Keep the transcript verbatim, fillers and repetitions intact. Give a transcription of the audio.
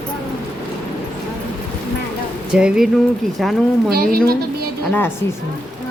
જયવીરનું, કિસાનું, મનીનું અને આશીષનું.